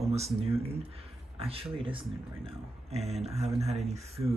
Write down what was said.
Almost noon. Actually, it is noon right now, and I haven't had any food.